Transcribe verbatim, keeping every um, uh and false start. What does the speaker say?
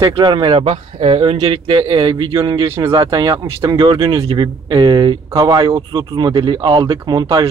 Tekrar merhaba. Ee, öncelikle e, videonun girişini zaten yapmıştım. Gördüğünüz gibi e, Kawai otuz otuz modeli aldık. Montaj